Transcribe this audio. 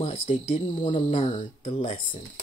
Much they didn't want to learn the lesson.